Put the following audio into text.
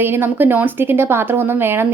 ഇനി നമുക്ക് നോൺ സ്റ്റിക്കിന്റെ പാത്രമൊന്നും വേണം.